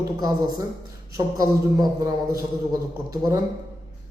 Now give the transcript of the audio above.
কাজ আছে সব কাজের জন্য আপনারা আমাদের সাথে যোগাযোগ করতে পারেন।